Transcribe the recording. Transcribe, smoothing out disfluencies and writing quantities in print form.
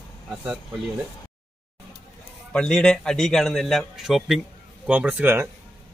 ആസാർ പള്ളിയാണ്. പള്ളിയുടെ അടി കാണുന്ന എല്ലാം ഷോപ്പിംഗ് കോംപ്ലക്സുകളാണ്.